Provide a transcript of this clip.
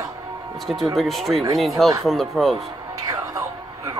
Let's get to a bigger street. We need help from the pros.